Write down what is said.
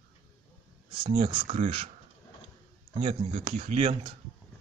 Снег с крыш. Нет никаких лент.